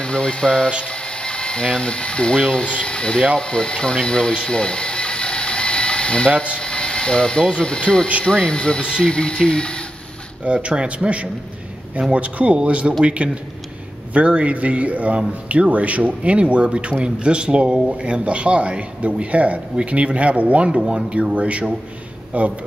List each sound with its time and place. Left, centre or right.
0.0 s speech: centre
10.4 s speech: right